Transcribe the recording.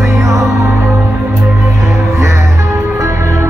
Yeah.